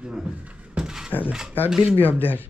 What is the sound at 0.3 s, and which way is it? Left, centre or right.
Speech, right.